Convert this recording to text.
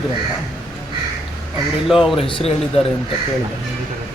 ಇದ್ರಲ್ಲ, ಅವರೆಲ್ಲ ಅವ್ರ ಹೆಸರು ಹೇಳಿದ್ದಾರೆ ಅಂತ ಕೇಳಿದೆ.